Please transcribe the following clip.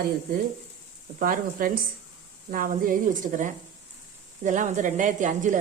இருக்குது. பாருங்கள் ஃப்ரெண்ட்ஸ், நான் வந்து எழுதி வச்சுருக்கிறேன். இதெல்லாம் வந்து 2005.